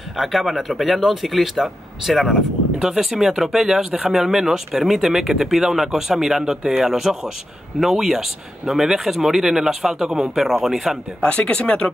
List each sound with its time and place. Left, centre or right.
0.2 s speech: centre
11.2 s speech: centre